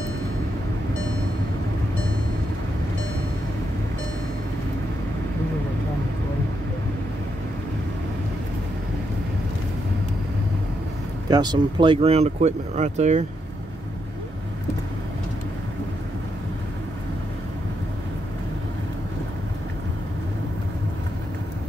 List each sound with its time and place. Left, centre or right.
11.2 s speech: centre